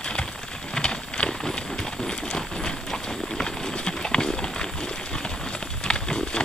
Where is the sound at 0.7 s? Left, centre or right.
Left.